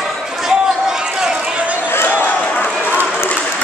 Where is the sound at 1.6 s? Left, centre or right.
Right.